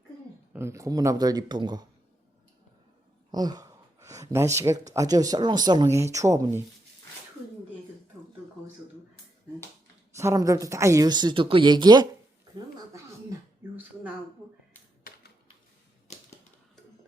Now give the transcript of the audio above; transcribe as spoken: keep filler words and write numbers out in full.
응, 고무나무들 이쁜 거. 어휴, 날씨가 아주 썰렁썰렁해. 추워 보니. 추운데 그렇다고 또 거기서도 응? 사람들도 다 뉴스 듣고 얘기해? 그럼 막 맨날 뉴스 나오고.